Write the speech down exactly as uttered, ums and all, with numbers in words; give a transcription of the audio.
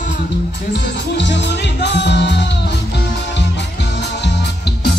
Que se escuche bonito.